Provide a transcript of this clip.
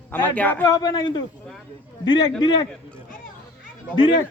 আমাকে হবে না কিন্তু, direct direct direct.